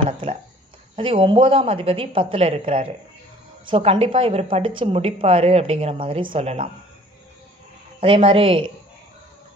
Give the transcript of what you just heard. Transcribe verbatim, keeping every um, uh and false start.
அது ஒம்போதாம் அதிபதி பத்தில் இருக்கிறாரு. ஸோ கண்டிப்பாக இவர் படித்து முடிப்பார் அப்படிங்கிற மாதிரி சொல்லலாம். அதே மாதிரி.